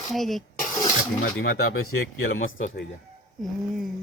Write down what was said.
થઈ જાય. ધીમા ધીમા તાપે શેકી એટલે મસ્ત થઈ જાય. હમ.